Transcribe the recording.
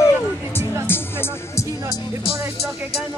Y por eso que gano.